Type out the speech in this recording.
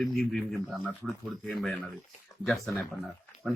रिमझिम रिमझिम राहणार, थोडे थोडे थेंब येणार आहे, जास्त नाही पडणार. पण.